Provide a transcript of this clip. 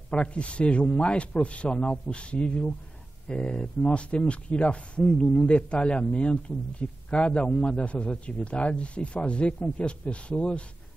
Para que seja o mais profissional possível, nós temos que ir a fundo no detalhamento de cada uma dessas atividades e fazer com que as pessoas